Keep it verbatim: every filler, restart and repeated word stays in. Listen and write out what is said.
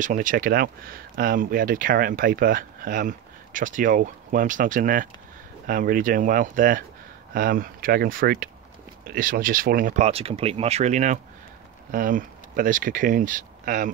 Just want to check it out. Um, we added carrot and paper, um, trusty old worm snugs in there. Um, really doing well there. Um, dragon fruit. This one's just falling apart to complete mush really now. Um, but there's cocoons um,